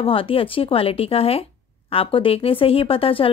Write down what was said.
बहुत ही अच्छी क्वालिटी का है, आपको देखने से ही पता चल।